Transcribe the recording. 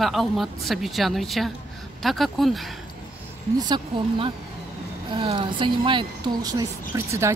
Алмата Сабитжановича, так как он незаконно занимает должность председателя.